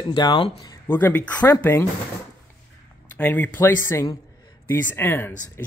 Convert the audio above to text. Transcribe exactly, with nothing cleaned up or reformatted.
Down, we're gonna be crimping and replacing these ends. As